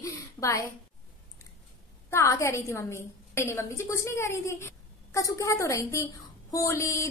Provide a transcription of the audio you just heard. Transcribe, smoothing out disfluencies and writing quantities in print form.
Bye. का कह रही थी मम्मी? नहीं नहीं मम्मी जी कुछ नहीं कह रही थी, कछु कह तो रही थी, होली।